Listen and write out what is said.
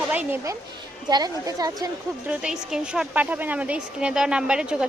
সবাই নেবেন। যারা নিতে চাচ্ছেন খুব দ্রুত স্ক্রিনশট পাঠাবেন আমাদের স্ক্রিনে দেওয়া নাম্বারে যোগাযোগ।